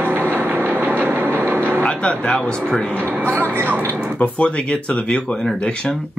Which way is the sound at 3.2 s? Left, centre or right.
Right.